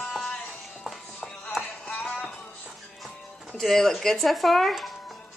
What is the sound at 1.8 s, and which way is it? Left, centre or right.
Music, left.